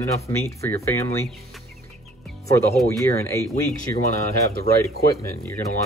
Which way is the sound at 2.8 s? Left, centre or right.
Centre.